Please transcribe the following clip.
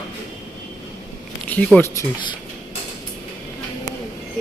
কি করছিস?